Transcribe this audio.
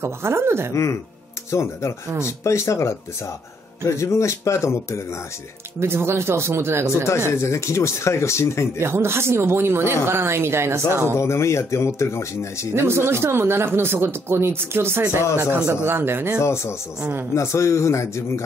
かわからんのだよ。うん。そうなんだよ。だから、失敗したからってさ、だから自分が失敗だと思ってるだけの話で。別に他の人はそう思ってないかもしれないね。そう、大して全然気にもしてないかもしれないんで。いや、ほんと箸にも棒にもね、かからないみたいなさ。そうそう、どうでもいいやって思ってるかもしれないし。でもその人はもう奈落の底に突き落とされたような感覚があるんだよね。そうそうそうそう。そういうふうな自分。